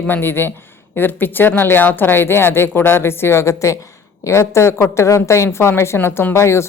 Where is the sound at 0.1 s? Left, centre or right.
Left.